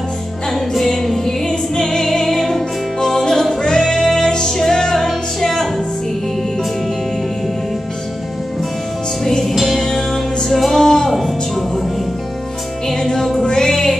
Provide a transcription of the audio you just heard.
And in his name all oppression shall cease. Sweet hymns of joy in a great